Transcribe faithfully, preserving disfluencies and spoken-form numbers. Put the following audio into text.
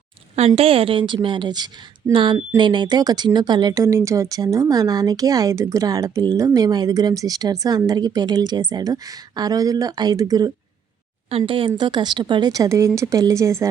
అంటే arrange marriage. నా నేనైతే ఒక చిన్న పల్లెటూరు నుంచి వచ్చాను. మా నాన్నకి ఐదుగురు ఆడపిల్లలు, మేము ఐదుగురం సిస్టర్స్. అందరికీ పెళ్ళిళ్ళు చేశాడు. ఆ రోజుల్లో ఐదుగురు అంటే ఎంతో కష్టపడి చదివించి పెళ్ళి చేశాడు.